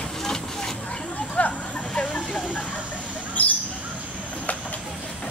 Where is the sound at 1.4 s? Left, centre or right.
Left.